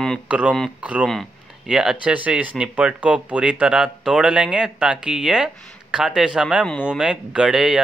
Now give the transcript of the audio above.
क्रुम क्रुम। ये अच्छे से इस निप्पट्टू को पूरी तरह तोड़ लेंगे ताकि ये खाते समय मुंह में गड़े या।